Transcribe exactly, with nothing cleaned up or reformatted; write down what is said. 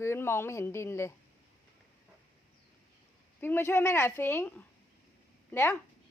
พื้นมองไม่เห็นดินเลย ฟิงมาช่วยแม่หน่อยฟิง เดี๋ยว